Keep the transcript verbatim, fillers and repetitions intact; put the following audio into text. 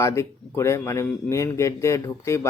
বাঁদিক করে, মানে main gate দিয়ে ঢুকতেই।